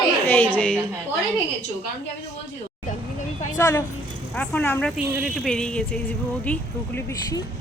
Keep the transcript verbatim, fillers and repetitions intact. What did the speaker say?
এই যে। পরে ভেঙেছো, কারণ কি আমি তো বলছি। চলো, এখন আমরা তিনজন একটু বেরিয়ে গেছি। এই যে বৌদি, হুগলি পিসি।